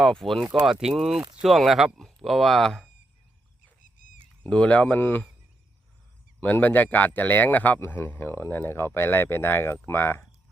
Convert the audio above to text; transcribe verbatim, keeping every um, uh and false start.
ฝนก็ทิ้งช่วงนะครับ เพราะว่า ดูแล้วมัน เหมือนบรรยากาศจะแล้งนะครับ นั่นเขาไปไล่ไปนาก็มา